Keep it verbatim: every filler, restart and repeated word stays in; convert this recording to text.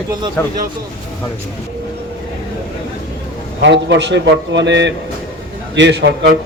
ভারতবর্ষে বর্তমানে যে সরকার।